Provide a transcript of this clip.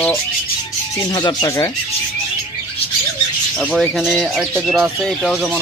3000 টাকায়। তারপর এখানে আরেকটা জোড়া আছে, এটাও জমানো।